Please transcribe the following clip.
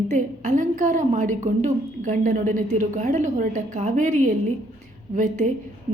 ಅಲಂಕಾರ ಮಾಡಿಕೊಂಡು ಗಂಡನೊಡನೆ ತಿರುಗಾಡಲು ಹೊರಟ ಕಾವೇರಿಯಲ್ಲಿ ವ್ಯಥೆ.